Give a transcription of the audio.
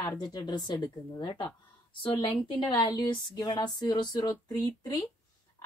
Target address എടുക്കുന്നത് കേട്ടോ. So ലെങ്ത്തിന്റെ value is given as 0033.